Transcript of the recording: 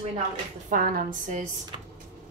Out of the finances.